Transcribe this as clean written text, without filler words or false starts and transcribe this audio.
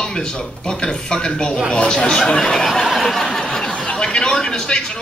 Is a bucket of fucking bowling balls, I swear to God. Like in the States, in